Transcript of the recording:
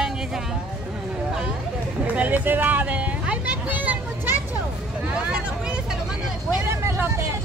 Hija. Felicidades. Ay, me cuida el muchacho. No se lo cuide, se lo mando después. Cuídeme lo que.